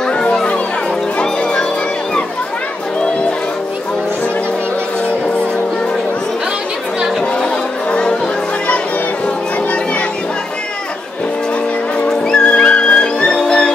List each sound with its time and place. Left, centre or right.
0.0 s music: centre
7.9 s music: centre
12.1 s music: centre